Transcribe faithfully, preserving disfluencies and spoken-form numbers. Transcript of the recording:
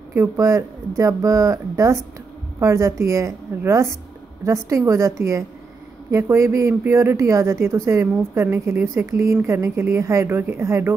के ऊपर जब डस्ट पड़ जाती है, रस्ट रस्टिंग हो जाती है या कोई भी इम्प्योरिटी आ जाती है, तो उसे रिमूव करने के लिए, उसे क्लीन करने के लिए हाइड्रो हाइड्रो।